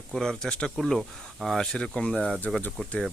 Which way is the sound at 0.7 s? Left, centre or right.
Centre.